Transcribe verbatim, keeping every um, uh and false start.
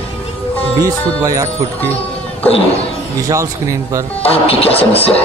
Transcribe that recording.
बीस foot by आठ foot की कहिए, विशाल स्क्रीन पर आपकी क्या समस्या है?